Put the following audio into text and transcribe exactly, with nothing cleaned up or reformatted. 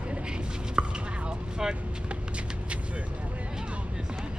Wow. All right. Six.